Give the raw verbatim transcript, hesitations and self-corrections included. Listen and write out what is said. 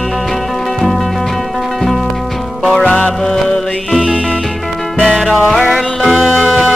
For I believe that our love.